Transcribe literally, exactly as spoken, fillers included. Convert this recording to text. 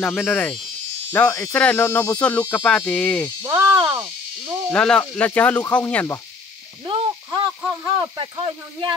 น่ะแม่นได้ แล้วไอ้สได้น้องบ่ส่วนลูกกับป้าติ บ่ ลูก แล้วแล้วแล้วจะให้ลูกเข้าโรงเรียนบ่ ลูกห่อของห่อไปเข้าโรงเรียน。